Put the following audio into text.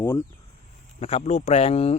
นู้น นะครับ รูปแปลง